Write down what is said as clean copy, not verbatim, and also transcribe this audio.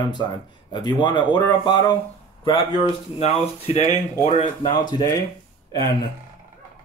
Amazon. If you want to order a bottle, grab yours now today, order it now today, and